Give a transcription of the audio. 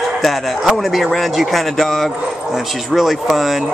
That I want to be around you kind of dog. She's really fun.